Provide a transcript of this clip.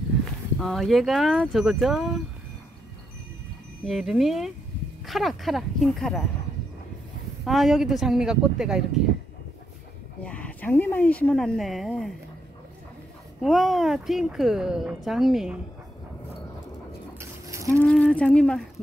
얘가 저거죠. 얘 이름이 카라, 카라, 흰 카라. 아, 여기도 장미가 꽃대가 이렇게. 야, 장미 많이 심어놨네. 와, 핑크 장미. 아, 장미만.